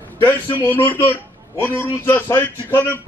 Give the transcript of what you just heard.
Dersim onurdur. Onurumuza sahip çıkalım.